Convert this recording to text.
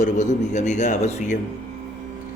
வருவது மிக மிக அவசியம்.